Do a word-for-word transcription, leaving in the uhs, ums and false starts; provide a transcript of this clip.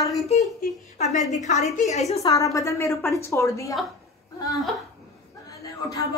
रही थी, अब मैं दिखा रही थी, ऐसा सारा वजन मेरे ऊपर ही छोड़ दिया। हाँ, उठा।